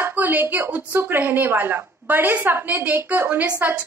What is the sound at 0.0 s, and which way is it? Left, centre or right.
A woman's voice, right.